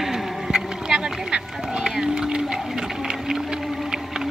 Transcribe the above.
Trăng lên cái mặt tao nè.